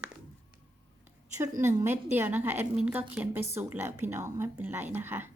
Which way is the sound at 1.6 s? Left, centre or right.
Centre.